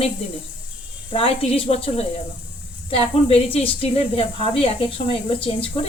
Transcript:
অনেক দিনের, প্রায় 30 বছর হয়ে গেল। তো এখন বেরিয়েছে স্টিলের, ভাবি এক এক সময় এগুলো চেঞ্জ করে।